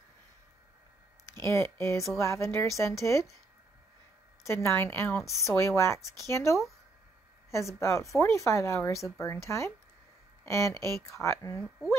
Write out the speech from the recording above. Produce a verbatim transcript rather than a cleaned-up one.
It is lavender scented. It's a nine ounce soy wax candle. Has about forty-five hours of burn time and a cotton wick.